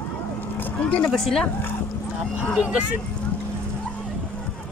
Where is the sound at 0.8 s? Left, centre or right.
Centre.